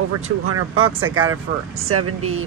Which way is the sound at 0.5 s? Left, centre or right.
Right.